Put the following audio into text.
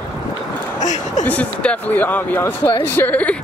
This is definitely the ambiance plaid shirt.